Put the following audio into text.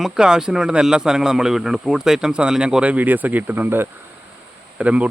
നമുക്ക് ആവശ്യത്തിന് വേണ്ടുന്ന എല്ലാ സാധനങ്ങളും നമ്മുടെ വീട്ടിലുണ്ട്. ഫ്രൂട്ട്സ് ഐറ്റംസ് ആണെങ്കിലും ഞാൻ കുറേ വീഡിയോസൊക്കെ ഇട്ടിട്ടുണ്ട്.